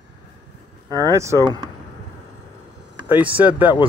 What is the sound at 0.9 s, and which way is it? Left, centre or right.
Speech, centre.